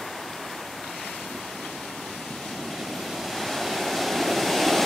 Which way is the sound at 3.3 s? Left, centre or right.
Centre.